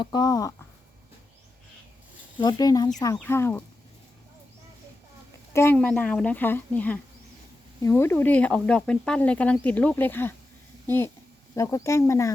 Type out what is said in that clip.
แล้วก็ รดด้วยน้ำซาวข้าว แกล้งมะนาวนะคะ นี่ค่ะ โอ้ดูดิ ออกดอกเป็นปั้นเลยกำลังติดลูกเลยค่ะ นี่เราก็แกล้งมะนาว